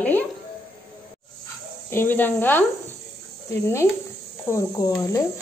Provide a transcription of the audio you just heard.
ఈ విధంగా దీన్ని కూరుకోవాలి.